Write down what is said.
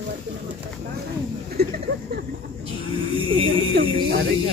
Ada.